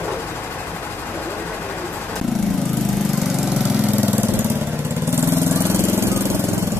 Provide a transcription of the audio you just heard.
(no speech)